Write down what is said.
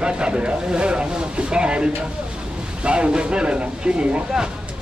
较特别，按呢好人一包予恁啊，来有无可能啊？金鱼。